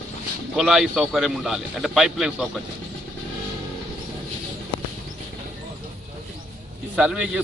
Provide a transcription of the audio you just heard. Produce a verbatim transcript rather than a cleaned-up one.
కుళాయి సౌకర్యం ఉండాలి, అంటే పైప్ లైన్ సౌకర్యం. ఈ సర్వే.